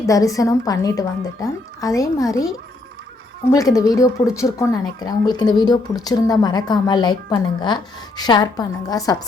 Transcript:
தரிசனம் பண்ணிட்டு வந்துட்டேன். அதே மாதிரி உங்களுக்கு இந்த வீடியோ பிடிச்சிருக்கும்னு நினைக்கிறேன். உங்களுக்கு இந்த வீடியோ பிடிச்சிருந்தா மறக்காமல் லைக் பண்ணுங்கள், ஷேர் பண்ணுங்கள்,.